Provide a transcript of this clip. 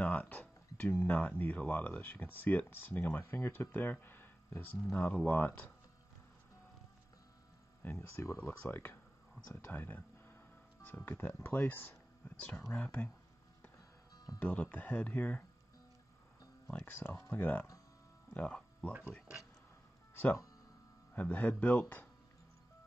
Do not need a lot of this. You can see it sitting on my fingertip there. It is not a lot. And you'll see what it looks like once I tie it in. So get that in place and start wrapping. I'll build up the head here, like so. Look at that. Oh, lovely. So, I have the head built.